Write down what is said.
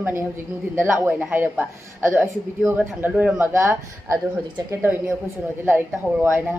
ꯍꯧꯖꯤꯛ ꯅꯨꯡꯊꯤꯟꯗ ꯂꯥꯛꯑꯣ ꯍꯥꯏꯅ ꯍꯥꯏꯔꯛꯄ꯫ ꯑꯗꯣ ꯑꯩꯁꯨ ꯚꯤꯗꯤꯑꯣꯒ ꯊꯥꯡꯒꯠ ꯂꯣꯏꯔꯝꯃꯒ ꯑꯗꯣ ꯍꯧꯖꯤꯛ ꯆꯠꯀꯦ ꯇꯧꯔꯤꯅꯤ꯫ ꯑꯩꯈꯣꯏ ꯁꯣꯅꯣꯗꯤ ꯂꯥꯏꯔꯤꯛ ꯇꯧꯍꯧꯔꯣ ꯍꯥꯏꯅ꯫